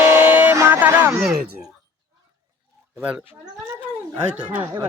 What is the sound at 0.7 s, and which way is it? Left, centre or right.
Speech, right.